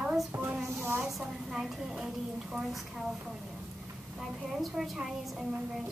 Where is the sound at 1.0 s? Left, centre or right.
Centre.